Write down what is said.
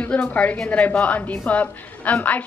Little cardigan that I bought on Depop. I